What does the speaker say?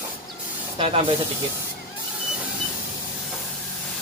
Saya tambah sedikit.